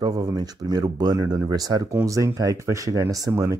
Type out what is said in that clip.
Provavelmente o primeiro banner do aniversário com o Zenkai que vai chegar na semana.